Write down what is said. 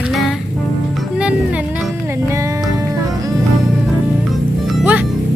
Na na na na na na. Wah,